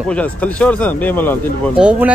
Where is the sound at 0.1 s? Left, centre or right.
Centre.